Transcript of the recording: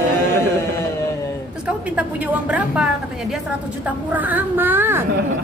Terus kamu minta punya uang berapa? Katanya dia 100 juta, murah amat.